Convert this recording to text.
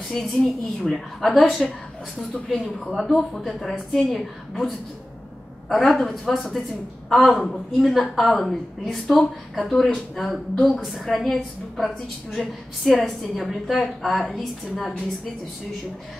В середине июля. А дальше с наступлением холодов вот это растение будет радовать вас вот этим алым, вот именно алым листом, который долго сохраняется, ну, практически уже все растения облетают, а листья на бересклете все еще